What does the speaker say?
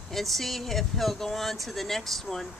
and see if he'll go on to the next one.